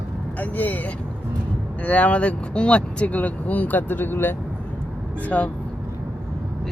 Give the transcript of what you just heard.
যে আমাদের ঘুমাচ্ছে গুলো, ঘুম কাতুরে গুলো সব।